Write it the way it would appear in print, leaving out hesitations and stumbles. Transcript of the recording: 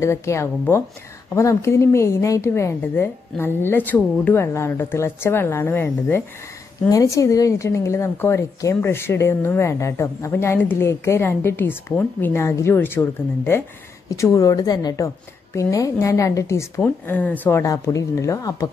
ഇതൊക്കെ ആകുമ്പോൾ. അപ്പോൾ നമുക്കിതിന് മെയിനായിട്ട് വേണ്ടത് നല്ല ചൂട് വെള്ളമാണ് കേട്ടോ, തിളച്ച വെള്ളമാണ് വേണ്ടത്. ഇങ്ങനെ ചെയ്ത് കഴിഞ്ഞിട്ടുണ്ടെങ്കിൽ നമുക്ക് ഉരയ്ക്കുകയും ബ്രഷ് ഇടുകയൊന്നും വേണ്ട കേട്ടോ. അപ്പോൾ ഞാനിതിലേക്ക് 2 ടീസ്പൂൺ വിനാഗിരി ഒഴിച്ചു കൊടുക്കുന്നുണ്ട്, ഈ ചൂടോട് തന്നെ കേട്ടോ. പിന്നെ ഞാൻ 2 ടീസ്പൂൺ സോഡാപ്പൊടി ഉണ്ടല്ലോ, അപ്പം.